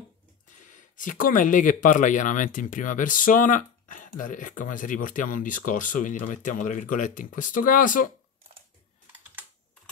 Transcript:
Siccome è lei che parla chiaramente in prima persona, è come se riportiamo un discorso, quindi lo mettiamo tra virgolette in questo caso.